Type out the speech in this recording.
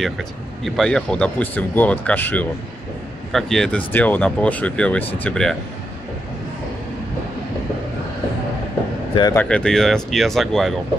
Ехать. И поехал, допустим, в город Каширу. Как я это сделал на прошлое 1 сентября. Я так это и озаглавил.